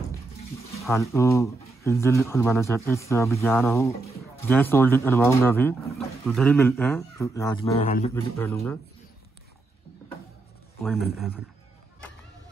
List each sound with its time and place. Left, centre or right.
0.8 s speech: centre
7.7 s a man's voice: left
8.1 s speech: centre
11.1 s speech: centre